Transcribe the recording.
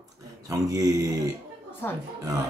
전기 선.